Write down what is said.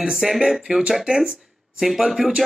In the same way, future tense, simple future.